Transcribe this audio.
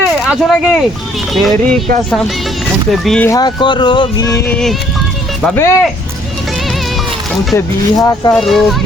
আছো নাকি? তেরি কসম মুঝসে বিহা করোগি ভাবি, মুঝসে বিহা করোগি।